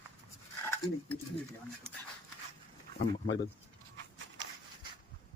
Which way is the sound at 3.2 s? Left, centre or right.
Left.